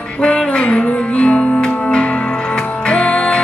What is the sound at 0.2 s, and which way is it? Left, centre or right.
Music, left.